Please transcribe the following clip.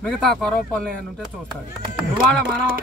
మిగతా కొరవ పనులు ఏమైనా ఉంటే చూస్తాడు. ఇవాళ మనం